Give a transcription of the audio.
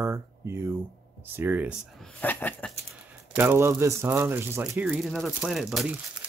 Are you serious? Gotta love this, huh? There's just like, here, eat another planet, buddy.